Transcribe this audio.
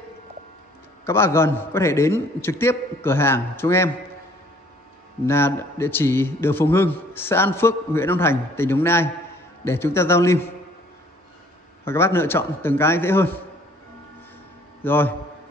Các bác gần có thể đến trực tiếp cửa hàng chúng em là địa chỉ đường Phùng Hưng, xã An Phước, huyện Long Thành, tỉnh Đồng Nai để chúng ta giao lưu và các bác lựa chọn từng cái dễ hơn. Rồi.